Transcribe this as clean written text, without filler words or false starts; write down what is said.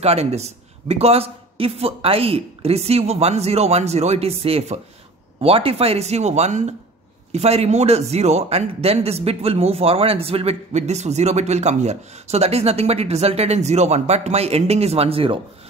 Discarding this, because if I receive 1010, it is safe. What if I receive 1? If I removed 0 and then this bit will move forward and this will bit with this 0 bit will come here. So that is nothing but it resulted in 0 1, but my ending is 1 0.